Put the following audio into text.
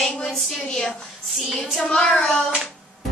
Penguin Studio. See you tomorrow.